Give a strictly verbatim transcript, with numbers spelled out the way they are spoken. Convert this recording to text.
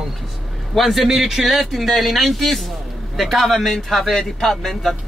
Monkeys. Once the military left in the early nineties, the government have a department that